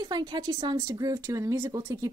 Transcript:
Find catchy songs to groove to, and the music will take you